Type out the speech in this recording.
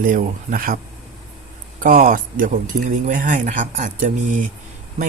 เร็วนะครับ ก็เดี๋ยวผมทิ้งลิงก์ไว้ให้นะครับ อาจจะมีไม่